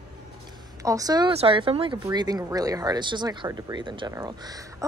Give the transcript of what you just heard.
Also, sorry if I'm like breathing really hard. It's just like hard to breathe in general.